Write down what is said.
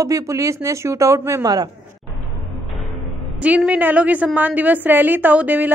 भी पुलिस ने शूटआउट में मारा। जींद में इनेलो की सम्मान दिवस रैली, ताऊ देवीलाल।